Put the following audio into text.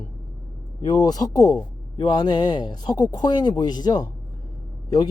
요 석고, 요 안에 석고 코인이 보이시죠? 여기.